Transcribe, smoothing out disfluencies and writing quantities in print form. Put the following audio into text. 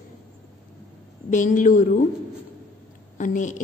બેંગલુરુ અને.